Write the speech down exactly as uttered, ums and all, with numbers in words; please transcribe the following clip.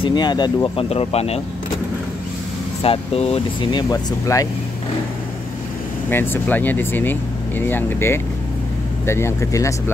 Sini ada dua kontrol panel. Satu di sini buat supply. Main supply-nya di sini, ini yang gede, dan yang kecilnya sebelah.